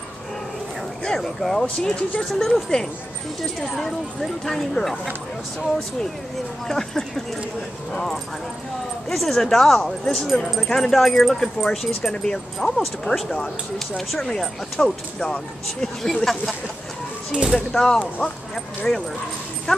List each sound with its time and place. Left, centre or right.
1.4 s speech: centre
2.3 s speech: centre
6.7 s speech: centre
16.0 s speech: centre
17.3 s speech: centre
17.7 s speech: centre